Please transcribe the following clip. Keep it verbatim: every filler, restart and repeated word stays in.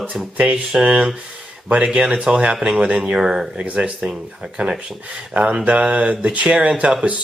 Temptation. But again, it's all happening within your existing uh, connection. And uh, the cherry on top is